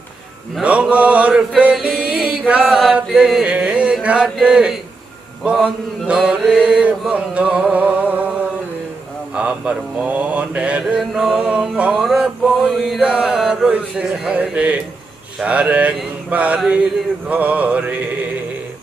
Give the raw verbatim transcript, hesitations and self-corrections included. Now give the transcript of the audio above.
নোঙর ফেলি ঘাটে ঘাটে বন্দরে বন্দরে, আমার মনের নোঙর পইরা রইছে হায়রে সারেং বাড়ির ঘরে।